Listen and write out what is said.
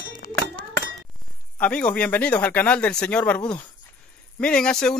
Amigos, bienvenidos al canal del señor Barbudo. Miren, hace